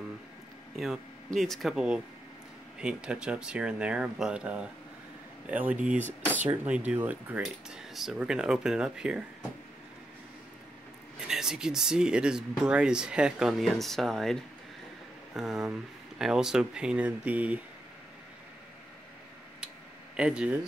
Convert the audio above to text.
You know, needs a couple paint touch-ups here and there, but the LEDs certainly do look great. So we're going to open it up here. And as you can see, it is bright as heck on the inside. I also painted the edges.